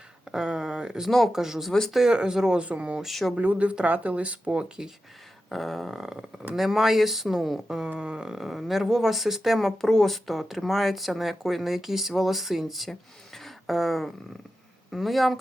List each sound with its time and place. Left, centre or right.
0.3 s a sound: centre
1.3 s speech: centre
2.6 s speech: right
3.0 s speech: centre
3.3 s speech: right
5.5 s speech: centre
7.9 s speech: centre